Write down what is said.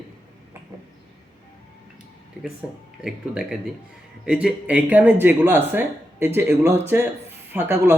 ঠিক আছে, একটু দেখাই দিই। এই যে এখানে যেগুলো আছে, এই যে এগুলো হচ্ছে ফাঁকাগুলো।